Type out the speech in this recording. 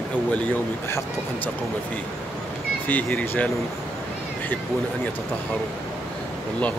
أول يوم أحق أن تقوم فيه، فيه رجال يحبون أن يتطهروا والله.